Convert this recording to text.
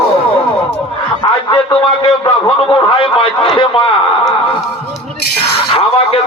আজ যে তোমাকে ব্রাহ্মণ বুড়াই মারছে মা, আমাকে।